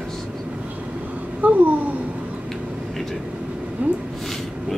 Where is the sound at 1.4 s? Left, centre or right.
Right.